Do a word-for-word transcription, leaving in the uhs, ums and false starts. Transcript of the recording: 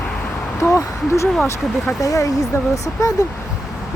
То дуже важко дихати. А я їздила велосипедом.